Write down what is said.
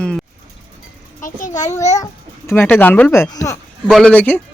একটা গান বলো। তুমি একটা গান বলবে? হ্যাঁ। বলো দেখি।